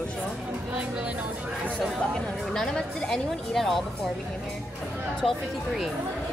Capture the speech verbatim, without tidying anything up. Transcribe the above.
I'm feeling really nauseous. I'm so fucking hungry. None of us, did anyone eat at all before we came here? twelve fifty-three.